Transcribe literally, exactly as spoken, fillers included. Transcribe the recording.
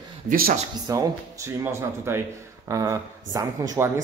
Wieszaszki są, czyli można tutaj e, zamknąć ładnie.